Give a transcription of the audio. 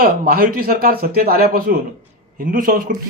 महायुती सरकार सत्तेत आल्यापासून हिंदू संस्कृती.